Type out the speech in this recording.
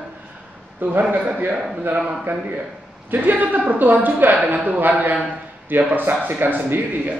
Tuhan kata dia menyelamatkan dia. Jadi dia tetap bertuhan juga dengan Tuhan yang dia persaksikan sendiri kan.